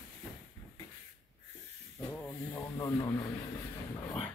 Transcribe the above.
Oh, no, no, no, no, no, no, no, no.